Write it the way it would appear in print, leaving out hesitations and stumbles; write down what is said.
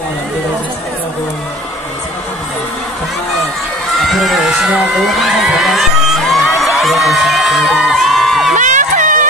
연결해준 사이라고 생각합니다. 정말 앞으로도 열심히 하고 항상 변하지 않는 그런 모습 보여드리겠습니다.